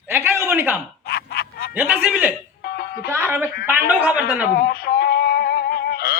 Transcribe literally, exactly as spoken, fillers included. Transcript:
একাই হবো নি কাম, এটা সিবিলে তার আমি পান্ডাও খাবার দেন না।